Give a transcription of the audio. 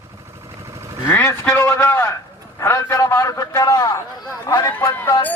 20 kilo वजन धरल त्याला मार सुटल्याला आणि पंचांचा.